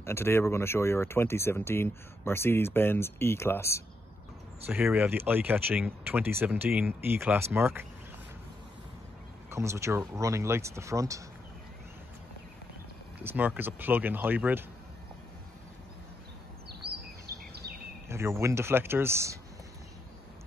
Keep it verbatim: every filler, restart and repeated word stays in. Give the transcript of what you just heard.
And today we're going to show you our twenty seventeen Mercedes-Benz E-Class. So here we have the eye-catching twenty seventeen E-Class Merc. Comes with your running lights at the front. This Merc is a plug-in hybrid. You have your wind deflectors.